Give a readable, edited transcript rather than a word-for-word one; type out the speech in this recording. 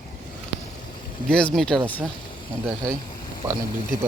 Gauge metre আছে, দেখাই পানি বৃদ্ধি।